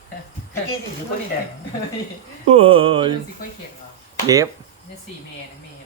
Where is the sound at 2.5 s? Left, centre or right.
Right.